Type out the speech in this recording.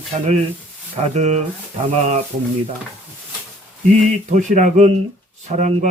반찬을 가득 담아 봅니다. 이 도시락은 사랑과